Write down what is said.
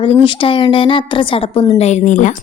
Travelling ഇഷ്ടമായതുകൊണ്ട് തന്നെ അത്ര ചടപ്പൊന്നും ഉണ്ടായിരുന്നില്ല.